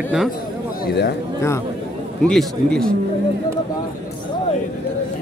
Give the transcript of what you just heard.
ఇదా? English English.